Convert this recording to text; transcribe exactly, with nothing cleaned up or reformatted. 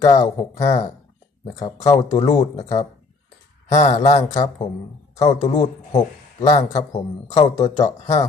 เก้า หก ห้า นะครับ เข้าตัวรูดนะครับ ห้า ล่างครับผม เข้าตัวรูด หก ล่างครับผม เข้าตัวเจาะ ห้า